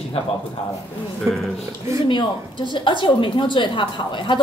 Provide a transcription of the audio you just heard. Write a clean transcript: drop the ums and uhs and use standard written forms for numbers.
他保护他了。对对对。就是没有，就是而且我每天都追着他跑，哎，他都。